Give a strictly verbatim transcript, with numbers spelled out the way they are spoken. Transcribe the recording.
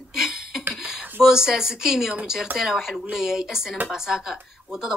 Boosaaso Kenya oo Majeerteena waxaa lagu leeyahay S N M baa saaka wadada.